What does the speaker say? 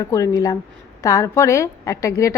করে নিলাম। তারপরে একটা গ্রেটার।